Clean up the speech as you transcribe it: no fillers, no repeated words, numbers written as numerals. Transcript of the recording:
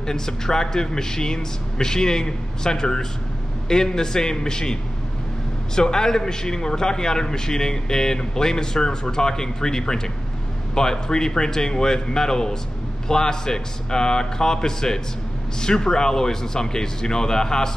And subtractive machining centers in the same machine. So additive machining, when we're talking additive machining in layman's terms, we're talking 3D printing. But 3D printing with metals, plastics, composites, super alloys in some cases, you know, the